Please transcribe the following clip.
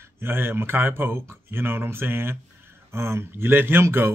Y'all had Makai Polk, you know what I'm saying? You let him go.